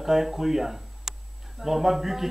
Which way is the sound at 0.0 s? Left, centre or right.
Centre.